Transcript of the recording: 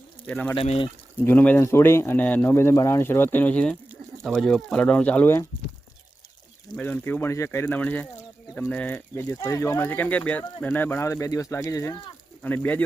એટલા માટે અમે જૂનું મેદાન છોડી અને નવું મેદાન બનાવવાની શરૂઆત કરી છે. તો હવે જો પલટવાનું ચાલુ છે. મેદાન કેવું બનશે, કઈ રીતના બનશે એ તમને 2 દિવસ પછી જોવા મળશે, કેમ કે એને બનાવતા 2 દિવસ લાગી જશે અને 2 દિવસ.